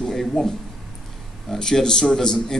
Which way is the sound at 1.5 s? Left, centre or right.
Centre.